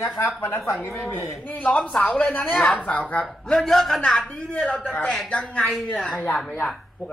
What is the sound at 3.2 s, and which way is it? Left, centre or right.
Speech, centre.